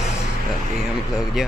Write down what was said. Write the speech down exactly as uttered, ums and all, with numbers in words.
अभी हम लोग जा।